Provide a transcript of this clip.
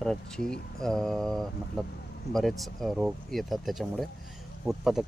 प्रकारची मतलब बरेच रोग येतात, त्याच्यामुळे उत्पादक.